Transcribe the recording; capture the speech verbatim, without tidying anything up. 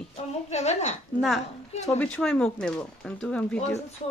মুখ নেবে না? না, ছবির সময় মুখ নেব, কিন্তু ভিডিও।